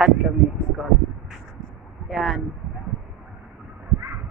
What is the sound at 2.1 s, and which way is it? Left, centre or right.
Speech, centre.